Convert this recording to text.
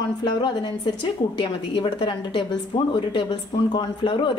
കോൺഫ്ലവറും അതിനനുസരിച്ച് കൂട്ടിയാൽ മതി. ഇവിടുത്തെ 2 table spoon, 1 table spoon കോൺഫ്ലവറും 1